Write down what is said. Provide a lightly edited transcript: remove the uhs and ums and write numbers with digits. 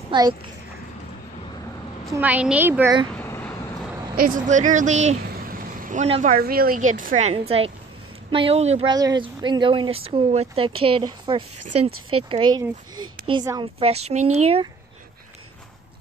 Like, my neighbor is literally one of our really good friends. Like, my older brother has been going to school with the kid since 5th grade, and he's on freshman year.